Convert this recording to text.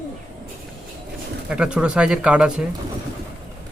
একটা ছোট সাইজের কার্ড আছে।